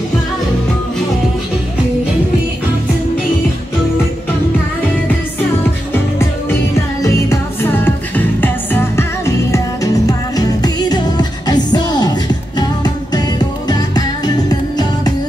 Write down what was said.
말해 뭐해 그랬니 어쨌니 또 이뻐 나의 들썩 온종일 난리 법석 애써 아니라고 말하기도 애써. 너만 빼고 다 아는데 너.